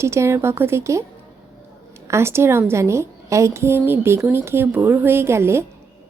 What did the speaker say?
চ্যানেলের পক্ষ থেকে। আসছে রমজানে একঘেয়েমি বেগুনি খেয়ে বোর হয়ে গেলে।